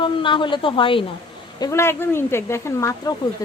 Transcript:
না হলে তো হয়ই না। এগুলো একদম ইনটেক, দেখেন মাত্র খুলতে।